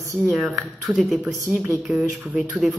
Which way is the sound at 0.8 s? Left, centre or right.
Centre.